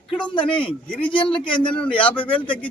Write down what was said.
ఎక్కడుందని గిరిజనులకి ఏంటంటే 50,000 తగ్గించి.